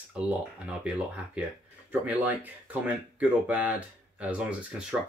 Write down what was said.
A lot, and I'd be a lot happier. Drop me a like, comment, good or bad, as long as it's constructive.